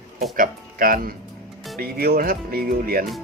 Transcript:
พบกับการ รีวิวนะครับรีวิวเหรียญ